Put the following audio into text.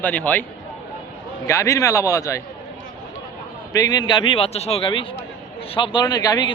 আমদানি হয়, গাভীর মেলা বলা যায়। প্রেগনেন্ট গাভী, বাচ্চা সহ গাভী, সব ধরনের গাভী।